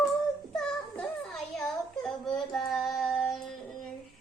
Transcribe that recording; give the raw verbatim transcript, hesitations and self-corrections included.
Ayakkabılar.